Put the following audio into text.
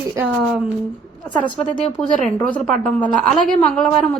సరస్వతీదేవి పూజ 2 రోజులు పడడం వల్ల, అలాగే మంగళవారం.